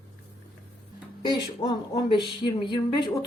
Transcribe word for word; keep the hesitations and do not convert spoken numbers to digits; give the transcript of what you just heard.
beş, on, on beş, yirmi, yirmi beş, otuz.